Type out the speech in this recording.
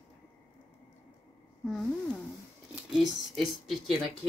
Esse pequeno aqui.